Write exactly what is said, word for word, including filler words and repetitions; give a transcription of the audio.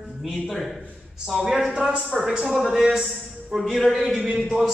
Meter. So we have to transfer, for example, that is for girder A D, we need to.